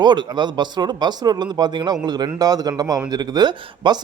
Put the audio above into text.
Road, அதாவது bus ரோட்லேருந்து பார்த்தீங்கன்னா உங்களுக்கு ரெண்டாவது கண்டமாக அமைஞ்சிருக்குது. பஸ்.